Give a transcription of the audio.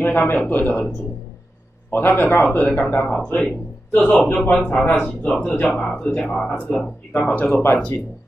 因为它没有对得很准，哦，它没有刚好对得刚刚好，所以这个时候我们就观察它的形状，这个叫 R，这个叫 R，它这个也刚好叫做半径。